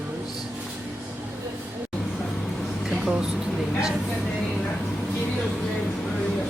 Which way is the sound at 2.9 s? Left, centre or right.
Centre.